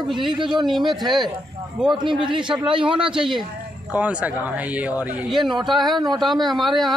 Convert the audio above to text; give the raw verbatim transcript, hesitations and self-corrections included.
बिजली के जो नियमित है वो उतनी बिजली सप्लाई होना चाहिए। कौन सा गांव है ये? और ये ये नोटा है, नोटा में हमारे यहाँ।